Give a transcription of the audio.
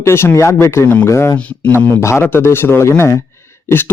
Education ಯಾಕೆ ಬೇಕ್ರಿ ನಮ್ಗೆ? ನಮ್ಮ ಭಾರತ ದೇಶದೊಳಗೇನೆ ಇಷ್ಟು.